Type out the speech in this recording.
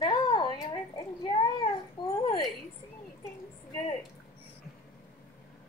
No, you must enjoy your food. You see, it tastes good.